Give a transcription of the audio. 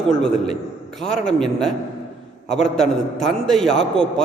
கொள்வதில்லை. காரணம் என்ன? அவர் தனது தந்தை யாக்கோப்பால்.